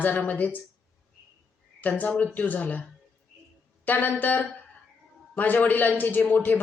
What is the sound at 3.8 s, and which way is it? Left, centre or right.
A woman's voice, left.